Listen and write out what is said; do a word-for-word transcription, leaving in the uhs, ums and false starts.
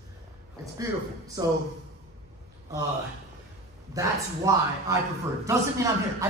It's beautiful. So uh, that's why I prefer it. Doesn't mean I'm here. I